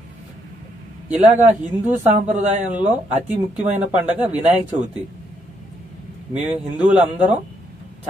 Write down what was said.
ఇలాగా హిందూ సాంప్రదాయంలో అతి ముఖ్యమైన పండగ వినాయక చవితి. మేము హిందువులందరం.